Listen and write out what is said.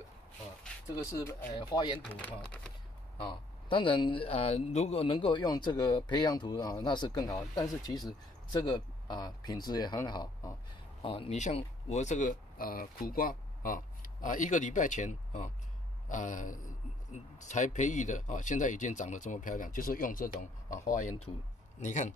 啊，这个是花园土啊，当然如果能够用这个培养土啊，那是更好。但是其实这个啊品质也很好啊，你像我这个苦瓜啊，一个礼拜前啊才培育的啊，现在已经长得这么漂亮，就是用这种啊花园土，你看。